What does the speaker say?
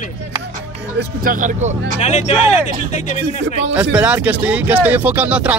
Escucha, hardcore. Dale, te baila, te pinta y te vende una Nike. Esperar, que estoy enfocando atrás.